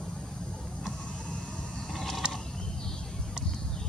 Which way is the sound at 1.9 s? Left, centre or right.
Centre.